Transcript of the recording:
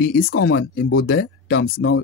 T is common in both the terms. Now